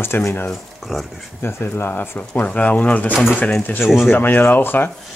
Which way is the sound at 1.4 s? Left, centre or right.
Left.